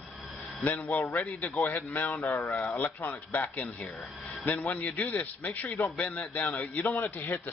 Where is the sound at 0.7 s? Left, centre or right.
Left.